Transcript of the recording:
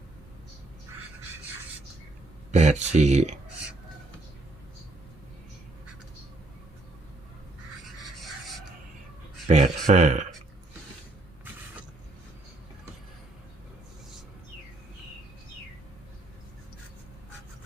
84 85